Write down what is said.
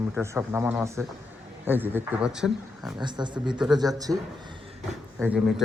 Metre সব নামানো আছে। এই যে দেখতে পাচ্ছেন, আমি আস্তে আস্তে ভিতরে যাচ্ছি। এই যে মিটার।